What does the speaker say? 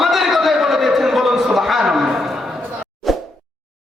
আমাদের কথাই বলে দিয়েছেন। বলুন সুবহানাল্লাহ।